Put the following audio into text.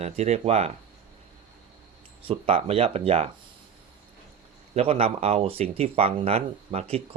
ที่เรียกว่า สุตตมยปัญญา แล้วก็นำเอาสิ่งที่ฟังนั้นมาคิด